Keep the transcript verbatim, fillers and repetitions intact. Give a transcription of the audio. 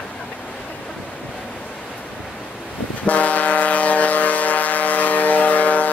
(no speech)